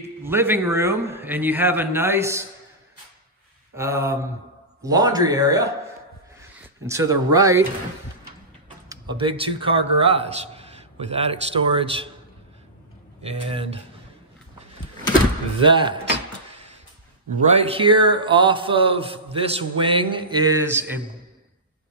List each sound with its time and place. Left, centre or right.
0.2 s speech: centre
3.7 s speech: centre
6.9 s speech: centre
8.8 s speech: centre
13.2 s speech: centre
15.6 s a sound: centre
17.4 s speech: centre